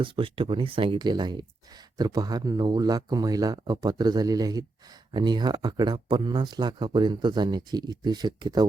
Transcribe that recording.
स्पष्टपणे सांगितलेलं आहे. तर पहा, 9 लाख महिला अपात्र झालेल्या आहेत आणि हा आकडा 50 लाखापर्यंत जाण्याची इथे शक्यता.